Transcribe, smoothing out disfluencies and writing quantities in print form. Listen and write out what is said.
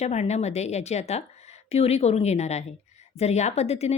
भांड्यामध्ये याची आता प्युरी करून घेणार आहे. जर या पद्धतीने.